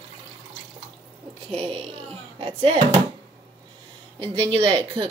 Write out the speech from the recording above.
Okay, that's it. And then you let it cook.